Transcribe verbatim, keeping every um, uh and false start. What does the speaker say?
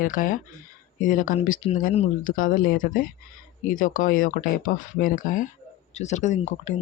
బీరకాయ ఇది ఇలా కనిపిస్తుంది కానీ ముదురుది కాదు, లేతదే. ఇది ఒక ఇది ఒక టైప్ ఆఫ్ బీరకాయ. చూసారు కదా, ఇంకొకటి.